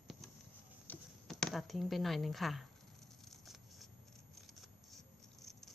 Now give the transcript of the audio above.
ตัดทิ้งไปหน่อยหนึ่งค่ะ